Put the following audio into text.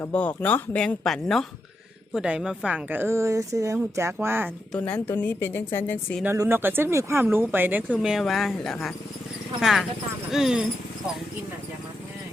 ก็บอกเนาะแบ่งปันเนาะ ผู้ใดมาฟังก็เออสิได้รู้จักว่าตัวนั้นตัวนี้เป็นจังซันจังสีเนาะรู้เนาะก็จะมีความรู้ไปได้คือแม่ว่าเหรอคะ ทำอะไรก็ตามอะ อืม ของกินอ่ะอย่ามักง่าย